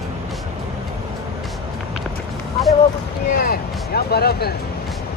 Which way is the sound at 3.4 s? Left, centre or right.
Left.